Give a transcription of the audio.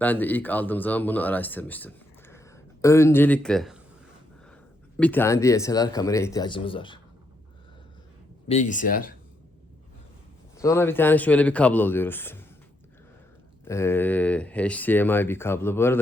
Ben de ilk aldığım zaman bunu araştırmıştım. Öncelikle bir tane DSLR kameraya ihtiyacımız var. Bilgisayar. Sonra bir tane şöyle bir kablo alıyoruz. HDMI bir kablo. Bu arada.